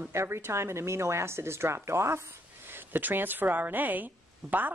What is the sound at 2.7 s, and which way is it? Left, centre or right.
A woman's voice, right.